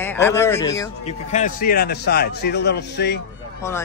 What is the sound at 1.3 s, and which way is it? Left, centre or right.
Speech, left.